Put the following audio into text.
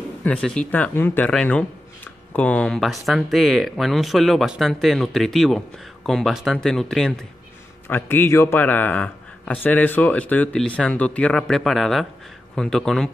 Necesita un terreno con bastante, bueno, un suelo bastante nutritivo, con bastante nutriente. Aquí yo para hacer eso estoy utilizando tierra preparada junto con un